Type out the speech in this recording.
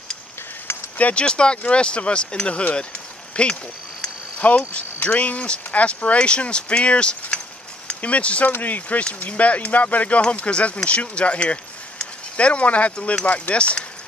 They're just like the rest of us in the hood. People. Hopes, dreams, aspirations, fears. You mentioned something to me, Chris. You might better go home because there's been shootings out here. They don't want to have to live like this.